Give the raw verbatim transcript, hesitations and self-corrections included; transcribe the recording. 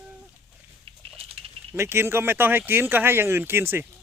ไม่กินก็ไม่ต้องให้กินก็ให้อย่างอื่นกินสิ